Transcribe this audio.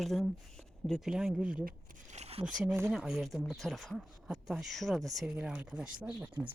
Ayırdığım dökülen güldü. Bu sene yine ayırdım bu tarafa. Hatta şurada sevgili arkadaşlar bakınız.